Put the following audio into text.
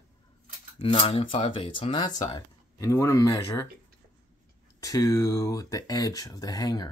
9 5/8 on that side. And you want to measure to the edge of the hanger.